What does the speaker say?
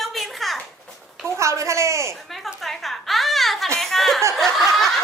รื่องบินค่ะ ภูเขาหรือทะเล ไม่เข้าใจค่ะ ทะเลค่ะ